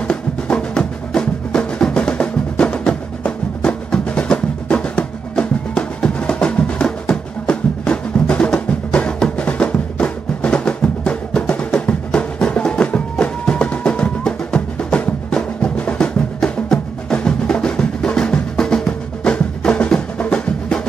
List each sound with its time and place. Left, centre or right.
0.1 s drum: centre
9.4 s music: left
16.6 s percussion: centre